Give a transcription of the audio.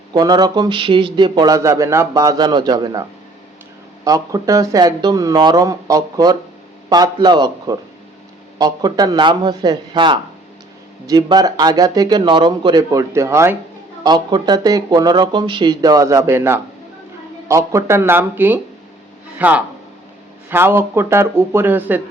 কোন রকম শীষ দিয়ে পড়া যাবে না, বাজানো যাবে না। অক্ষরটা হচ্ছে একদম নরম অক্ষর, পাতলা অক্ষর। অক্ষরটার নাম হচ্ছে সা। জিহ্বার আগা থেকে নরম করে পড়তে হয়। অক্ষরটাতে কোনো রকম শীষ দেওয়া যাবে না। অক্ষরটার নাম কি? সা। সা অক্ষরটার উপরে হচ্ছে